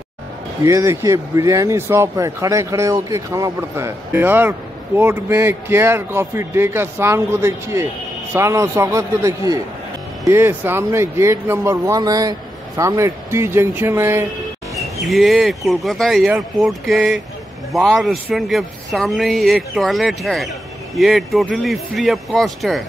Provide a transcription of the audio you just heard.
ये देखिए बिरयानी शॉप है, खड़े खड़े होके खाना पड़ता है। एयरपोर्ट में care coffee day का शान को देखिए, शान और शौकत को देखिए। ये सामने गेट नंबर 1 है, सामने टी जंक्शन है। ये कोलकाता एयरपोर्ट के बार रेस्टोरेंट के सामने ही एक टॉयलेट है। ये totally free of cost है।